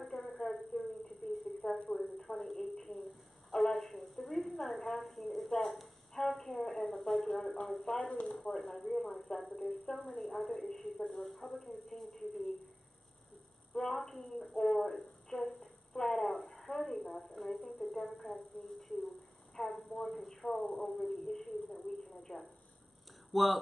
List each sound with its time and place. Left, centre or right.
0.0 s a sound: centre
4.6 s a woman's voice: centre; by 8.5 s left
8.5 s a woman's voice: centre
13.7 s a woman's voice: centre